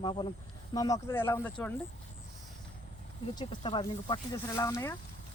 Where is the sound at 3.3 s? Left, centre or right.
Centre.